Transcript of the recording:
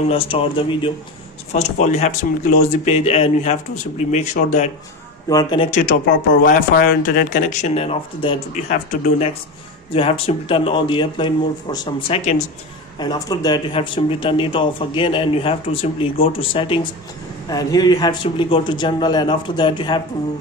Let's start the video. So first of all, you have to simply close the page and you have to simply make sure that you are connected to a proper Wi-Fi or internet connection. And after that, what you have to do next, you have to simply turn on the airplane mode for some seconds, and after that you have to simply turn it off again, and you have to simply go to settings, and here you have to simply go to general, and after that you have to